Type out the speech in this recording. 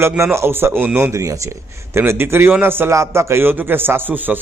લગ્નનો અવસર નોંધનીય છે. તેમણે દીકરીઓના સલાહ આપતા કહ્યું હતું કે સાસુ.